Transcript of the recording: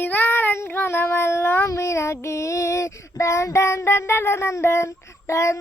നാടൻ കൊണമല്ലോ മീനാക്കി. Done done done done done done done.